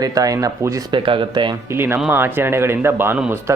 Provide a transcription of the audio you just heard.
ತಾಯಿಯನ್ನ ಪೂಜಿಸಬೇಕಾಗುತ್ತೆ. ಇಲ್ಲಿ ನಮ್ಮ ಆಚರಣೆಗಳಿಂದ ಬಾನು ಮುಸ್ತಾಕ್.